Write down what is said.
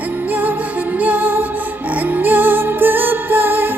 안녕 안녕 안녕 goodbye.